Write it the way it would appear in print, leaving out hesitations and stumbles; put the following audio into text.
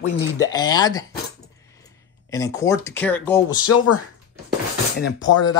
We need to add and then quart the karat gold with silver and then part it